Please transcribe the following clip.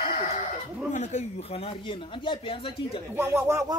Mwana kayuyukhana ariena? Andi apeanza chinja.